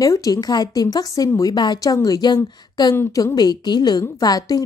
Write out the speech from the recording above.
Nếu triển khai tiêm vaccine mũi 3 cho người dân, cần chuẩn bị kỹ lưỡng và tuyên.